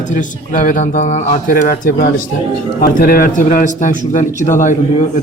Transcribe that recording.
Arteria subclavia'dan dalanan arteria vertebralis'ten. Arteria vertebralis'ten şuradan iki dal ayrılıyor ve